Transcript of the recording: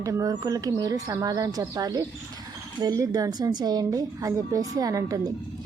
మూర్ఖులకి మీరు సమాధానం చెప్పాలి, వెళ్ళి ధ్వంసం చేయండి అని చెప్పేసి అని అంటుంది.